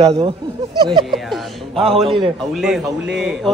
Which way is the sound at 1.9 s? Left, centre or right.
Centre.